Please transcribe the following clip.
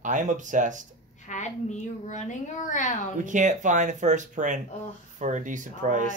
I am obsessed. Had me running around. We can't find the first print for a decent price.